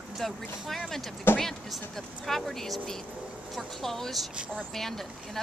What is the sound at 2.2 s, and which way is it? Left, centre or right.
Speech, centre.